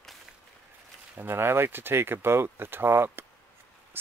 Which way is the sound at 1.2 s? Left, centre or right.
Right.